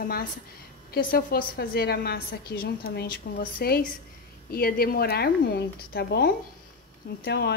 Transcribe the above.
Massa, porque se eu fosse fazer a massa aqui juntamente com vocês, ia demorar muito, tá bom? Então, ó,